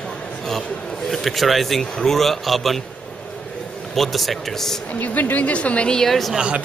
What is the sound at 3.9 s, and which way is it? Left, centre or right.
Speech, centre.